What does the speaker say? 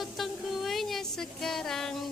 Potong kuenya sekarang.